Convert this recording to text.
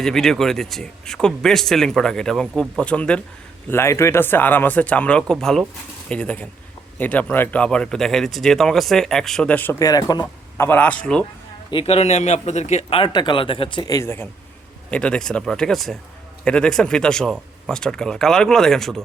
যে ভিডিও করে দিচ্ছি, খুব best selling product এটা এবং খুব পছন্দের, লাইট ওয়েট আছে, আরাম আছে, চামড়াও খুব ভালো। এই যে দেখেন, এটা আপনারা একটু আবার একটু দেখাই দিচ্ছি, যেহেতু আমার কাছে 100-150 পেয়ার এখনও আবার আসলো, এই কারণে আমি আপনাদেরকে আরেকটা কালার দেখাচ্ছি। এই যে দেখেন, এটা দেখছেন আপনারা, ঠিক আছে? এটা দেখছেন ফিতা সহ মাস্টার্ড কালার, কালারগুলো দেখেন শুধু।